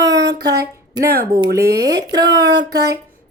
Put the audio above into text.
ખાય, ન બોલે ત્રણ ખાય.